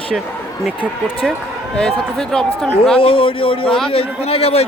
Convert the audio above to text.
নিক্ষেপ করছে। ছাত্রছাত্রীদের অবস্থান।